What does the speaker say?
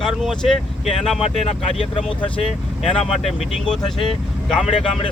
પ્રકારનું હશે કે એના માટેના કાર્યક્રમો થશે, એના માટે મિટિંગો થશે, ગામડે ગામડે.